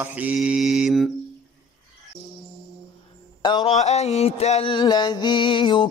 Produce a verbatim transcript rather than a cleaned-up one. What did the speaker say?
الرحيم. أرأيت الذي.